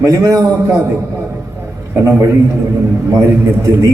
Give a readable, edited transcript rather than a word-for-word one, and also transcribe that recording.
മലിനമാക്കാതെ, കാരണം വഴിയിൽ നിന്നും മാലിന്യത്തെ.